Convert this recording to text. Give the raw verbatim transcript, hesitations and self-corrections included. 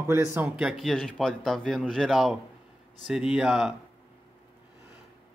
Coleção que aqui a gente pode estar vendo geral seria.